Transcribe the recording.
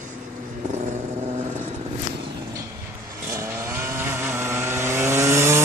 (no speech)